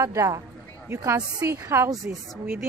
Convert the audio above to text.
You can see houses within.